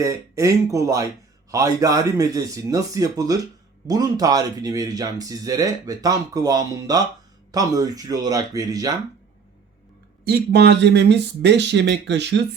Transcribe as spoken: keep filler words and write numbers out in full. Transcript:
En kolay haydari mezesi nasıl yapılır? Bunun tarifini vereceğim sizlere ve tam kıvamında, tam ölçülü olarak vereceğim. İlk malzememiz beş yemek kaşığı.